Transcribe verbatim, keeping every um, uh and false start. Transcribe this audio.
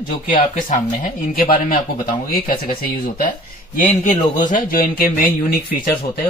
जो कि आपके सामने है। इनके बारे में आपको बताऊंगा कि कैसे कैसे यूज होता है। ये इनके लोगोस है जो इनके main unique features होते हैं।